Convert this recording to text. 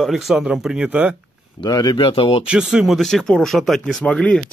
Александром принята. Да, ребята, вот. Часы мы до сих пор ушатать не смогли.